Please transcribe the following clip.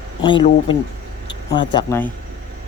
ไม่รู้เป็น มาจากไหน